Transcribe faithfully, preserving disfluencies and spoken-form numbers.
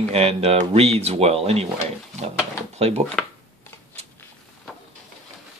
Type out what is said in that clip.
And uh, reads well anyway. Uh, the playbook.